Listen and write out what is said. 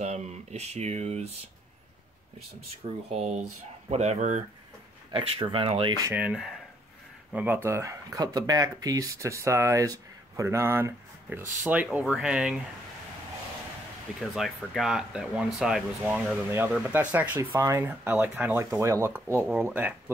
Some issues. There's some screw holes, whatever. Extra ventilation. I'm about to cut the back piece to size, put it on. There's a slight overhang because I forgot that one side was longer than the other, but that's actually fine. I kind of like the way it look a little.